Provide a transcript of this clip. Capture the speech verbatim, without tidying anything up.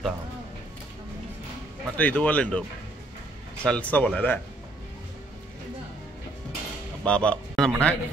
മറ്റേ ഇതുപോലെ ഉണ്ട്, സൽസ പോലെ അല്ലേ? ബാബ നമ്മുടെ.